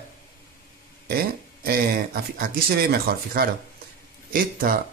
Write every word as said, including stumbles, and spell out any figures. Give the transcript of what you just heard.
¿Eh? Eh, aquí se ve mejor, fijaros. Esta.